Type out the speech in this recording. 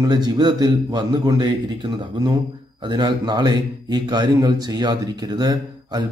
നിങ്ങളുടെ ജീവിതത്തിൽ വന്നുകൊണ്ടേ ഇരിക്കുന്നതാകുന്നു. അതിനാൽ നാളെ ഈ കാര്യങ്ങൾ ചെയ്യാതിരിക്കരുത്.